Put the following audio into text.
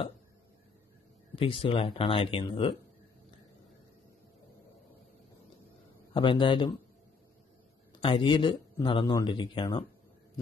പീസുകളായിട്ടാണ് അരിയുന്നത്. അപ്പോൾ എന്തായാലും അരിയിൽ നടന്നുകൊണ്ടിരിക്കുകയാണ്.